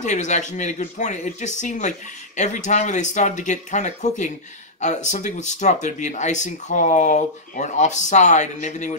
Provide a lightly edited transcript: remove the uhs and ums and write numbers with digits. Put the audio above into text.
Commentators actually made a good point. It just seemed like every time when they started to get kind of cooking, something would stop. There'd be an icing call or an offside, and everything would